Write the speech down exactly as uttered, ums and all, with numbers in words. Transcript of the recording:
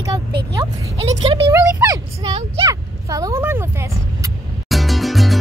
A video, and it's gonna be really fun. So yeah, follow along with us.